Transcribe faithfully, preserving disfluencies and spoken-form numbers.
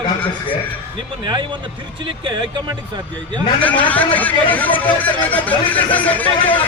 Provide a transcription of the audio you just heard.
ಕಾಂಗ್ರೆಸ್ಗೆ. ನಿಮ್ಮ ನ್ಯಾಯವನ್ನು ತಿರುಚಲಿಕ್ಕೆ ಹೈಕಮಾಂಡಿಗೆ ಸಾಧ್ಯ ಇದೆಯಾ? ನನ್ನ ಮಾತನ್ನ ಕೇಳಿಸ್ಕೊಳ್ತಾ ಇರ್ತಕ್ಕಂಥ ದಲಿತ ಸಂಘಟನೆಗಳು.